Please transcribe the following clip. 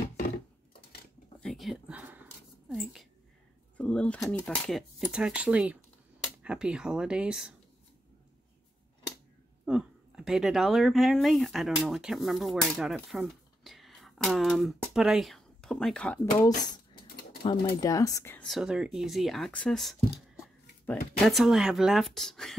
I get like a little tiny bucket. It's actually Happy Holidays. Oh, I paid $1 apparently. I don't know. I can't remember where I got it from. But I put my cotton balls on my desk so they're easy access. But that's all I have left.